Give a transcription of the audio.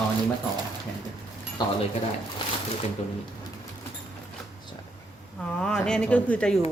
เอาอันนี้มาต่อแทนต่อเลยก็ได้จะเป็นตัวนี้ ใช่ อ๋อเนี่ยนี่ก็คือจะอยู่